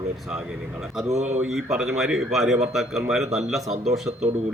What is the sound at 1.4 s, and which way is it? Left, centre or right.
A man's voice, centre.